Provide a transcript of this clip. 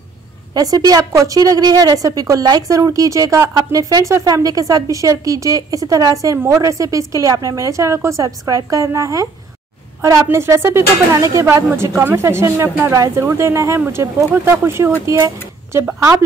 Recipe आपको अच्छी लग रही है, रेसिपी को लाइक ज़रूर कीजिएगा, अपने फ्रेंड्स और फैमिली के साथ भी शेयर कीजिए। इसी तरह से मोर रेसिपीज़ के लिए आपने मेरे चैनल को सब्सक्राइब करना है और आपने इस रेसिपी को बनाने के बाद मुझे कमेंट सेक्शन में अपना राय ज़रूर देना है। मुझे बहुत ज़्यादा खुशी होती है जब आप।